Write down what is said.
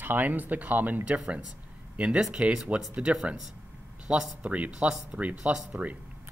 Times the common difference. In this case, what's the difference? Plus 3, plus 3, plus 3.